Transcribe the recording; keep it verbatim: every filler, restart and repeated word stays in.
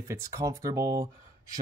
If it's comfortable.